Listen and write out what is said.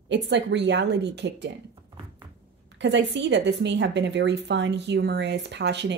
It's like reality kicked in. Because I see that this may have been a very fun, humorous, passionate